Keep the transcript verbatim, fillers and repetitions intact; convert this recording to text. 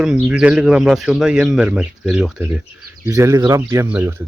yüz elli gram rasyonda yem vermek veriyor dedi. yüz elli gram yem veriyor dedi.